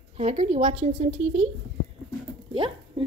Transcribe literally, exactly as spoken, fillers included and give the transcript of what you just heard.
Hagrid, you watching some T V? Yeah.